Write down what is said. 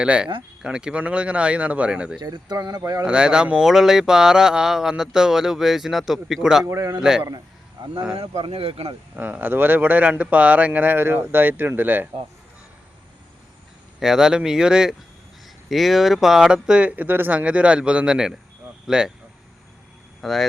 അല്ലേ? കണക്കി പെണ്ണുങ്ങൾ ഇങ്ങനെ ആയി എന്നാണ് പറയണത്. ചരിത്രം അങ്ങനെ പഴയ അതായത് ആ മോളുള്ള ഈ പാറ ആ അന്നത്തെ പോലെ ഉപയോഗിച്ചിരുന്ന തൊപ്പിക്കുട അല്ലേ? അന്ന് അങ്ങനെയാണ് പറഞ്ഞു കേൾക്കണത്. അതുപോലെ ഇവിടെ രണ്ട് പാറ ഇങ്ങനെ ഒരു ഇതായിട്ടുണ്ട് അല്ലേ? ഏതായാലും ഈ ഒരു പാടത്ത് ഇതൊരു സംഗതി ഒരു അത്ഭുതം തന്നെയാണ് അല്ലേ? അതായത്.